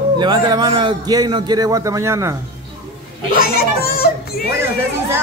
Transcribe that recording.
Levanta la mano, ¿quién no quiere guate mañana? Bueno, sea sincero.